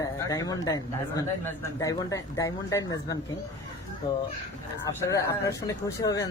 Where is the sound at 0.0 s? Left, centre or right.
Centre.